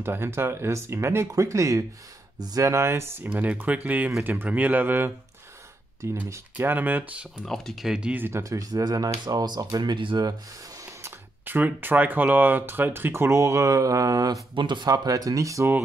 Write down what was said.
Dahinter ist Immanuel Quickley. Sehr nice. Immanuel Quickley mit dem Premier Level. Die nehme ich gerne mit. Und auch die KD sieht natürlich sehr, sehr nice aus. Auch wenn mir diese Tricolore, bunte Farbpalette nicht so